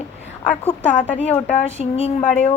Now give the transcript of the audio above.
আর খুব তাড়াতাড়ি ওটা সিঙ্গিং বারেও।